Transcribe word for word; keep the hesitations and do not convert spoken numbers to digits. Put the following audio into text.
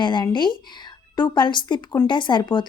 లేదండి, two pulse తిప్పుకుంటే సరిపోతుంది.